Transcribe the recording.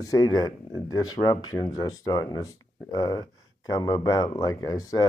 See that disruptions are starting to come about, like I said.